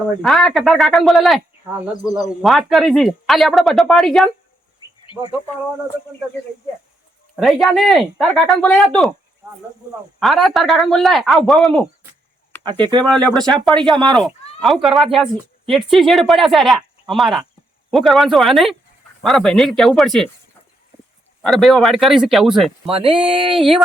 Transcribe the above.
હા, કે તાર કાકાને બોલે લે. હા, લત બોલાવું. વાત કરી છે. આ લેબડો બધો પાડી ગયા ને? બધો પાડવાનો હતો પણ તમે રહી ગયા. રહી ગયા નહીં, તાર કાકાને બોલે તું. હા, લત બોલાવું. હા રા, તાર કાકાને બોલે લાય. આ ઉભો હોય હું. આ ટેકરે વાળો લેબડો શાપ પાડી ગયા મારો. આવું કરવા થયા છે, શેઠથી શેડ પડ્યા છે અર્યા અમારા. હું કરવાનું છું? હા નહીં, મારા ભાઈને કેવું પડશે. અરે ભાઈ, વાત કરી છે, કેવું છે? મને એ.